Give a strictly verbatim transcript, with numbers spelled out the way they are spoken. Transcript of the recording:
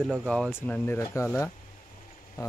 ఇందులో కావాల్సిన అన్ని రకాల.